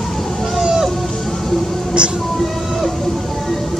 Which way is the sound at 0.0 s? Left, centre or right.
Centre.